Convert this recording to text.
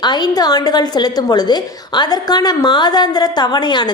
5 ஆண்டுகள் செலுத்தும் பொழுது அதற்கான மாதாந்திர தவணையானது.